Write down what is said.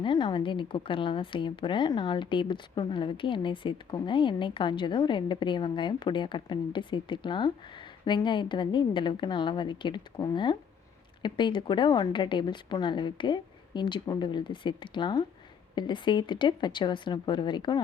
நான் வந்து இன்றைக்கி குக்கரில் தான் செய்ய போகிறேன். 4 டேபிள் ஸ்பூன் அளவுக்கு எண்ணெய் சேர்த்துக்கோங்க. எண்ணெய் காஞ்சதும் 2 பெரிய வெங்காயம் பொடியாக கட் பண்ணிவிட்டு சேர்த்துக்கலாம். வெங்காயத்தை வந்து இந்தளவுக்கு நல்லா வதக்கி எடுத்துக்கோங்க. இப்போ இது கூட 1.5 டேபிள் ஸ்பூன் அளவுக்கு இஞ்சி பூண்டு விழுது சேர்த்துக்கலாம். இதை சேர்த்துட்டு பச்சை வாசனை போகிற வரைக்கும்.